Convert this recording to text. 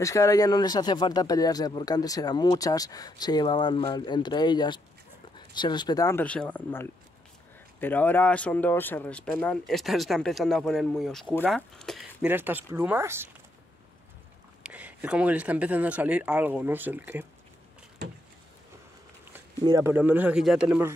Es que ahora ya no les hace falta pelearse, porque antes eran muchas, se llevaban mal entre ellas, se respetaban pero se llevaban mal. Pero ahora son dos, se respetan. Esta se está empezando a poner muy oscura. Mira estas plumas. Es como que le está empezando a salir algo, no sé el qué. Mira, por lo menos aquí ya tenemos.